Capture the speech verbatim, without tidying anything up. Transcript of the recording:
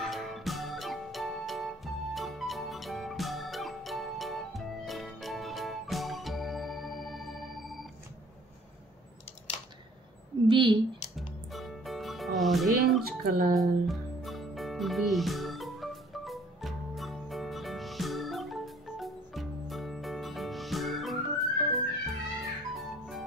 B, orange color, B.